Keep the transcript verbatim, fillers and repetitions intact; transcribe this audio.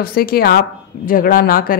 से कि आप झगड़ा ना करें।